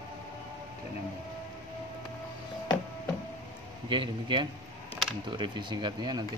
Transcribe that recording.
Tidak nyambung. Oke, demikian untuk review singkatnya. Nanti